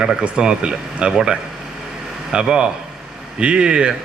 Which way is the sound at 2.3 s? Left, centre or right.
Right.